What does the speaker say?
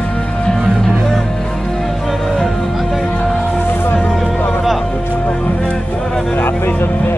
앞에 있었는데.